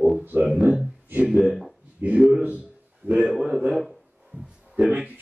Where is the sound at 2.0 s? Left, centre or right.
Right.